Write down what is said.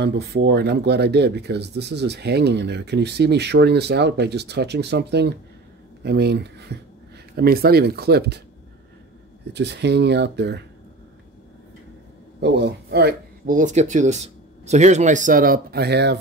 Before, and I'm glad I did because this is just hanging in there. Can you see me shorting this out by just touching something? I mean, it's not even clipped. It's just hanging out there. Oh well. All right. Well, let's get to this. So here's my setup. I have